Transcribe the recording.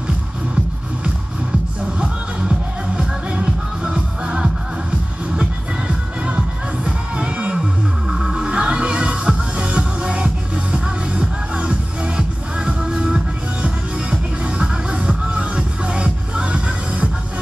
So hold your head up, girl, and you'll go far. Listen to me when I say, I'm beautiful in my way, 'cause I make no mistakes. I'm on the right track, baby. I was born this way. Don't hurt yourself.